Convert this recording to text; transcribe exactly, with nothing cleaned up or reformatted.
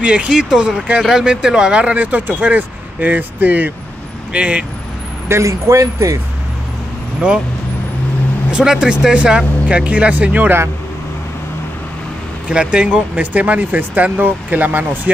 Viejitos que realmente lo agarran estos choferes, este, eh, delincuentes, ¿no? Es una tristeza que aquí la señora que la tengo me esté manifestando que la manosearon.